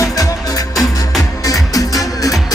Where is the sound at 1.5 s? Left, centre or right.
Left.